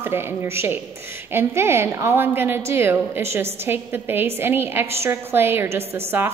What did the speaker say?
In your shape. And then all I'm going to do is just take the base, any extra clay or just the soft